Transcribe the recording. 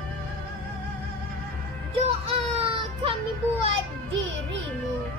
Doa kami buat dirimu.